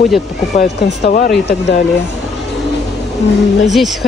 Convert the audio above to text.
Ходят, покупают канцтовары и так далее. Здесь.